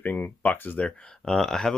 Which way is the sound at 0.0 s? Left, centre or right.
Left.